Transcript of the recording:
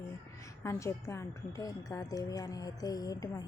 అని చెప్పి అంటుంటే ఇంకా దేవయాని అయితే ఏంటి మహి?